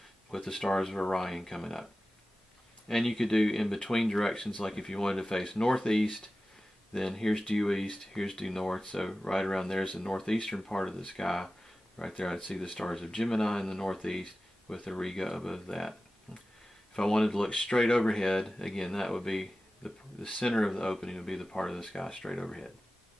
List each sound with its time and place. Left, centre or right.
0.3 s speech: centre
2.9 s speech: centre
17.5 s speech: left
17.7 s speech: centre